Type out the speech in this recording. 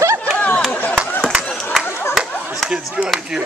This kid's good.